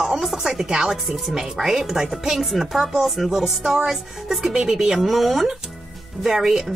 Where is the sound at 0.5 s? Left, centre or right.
Centre.